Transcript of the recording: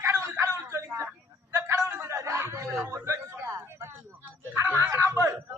கடவுள் கடவுள் சொல்லிக்கிறான். இந்த கடவுள் இருக்கிறாரு. ஒரு பேச்சு சொல்றேன். கடன் வாங்குறான் பாரு.